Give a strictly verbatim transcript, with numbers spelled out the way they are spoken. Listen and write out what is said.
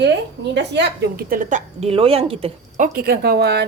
Okey, ni dah siap. Jom kita letak di loyang kita. Okey kawan-kawan.